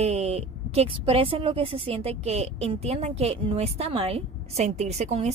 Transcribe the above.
Que expresen lo que se siente, que entiendan que no está mal sentirse con